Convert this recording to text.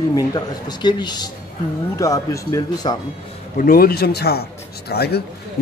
Mindre, altså forskellige stue, der er blevet smeltet sammen, hvor noget ligesom tager strækket.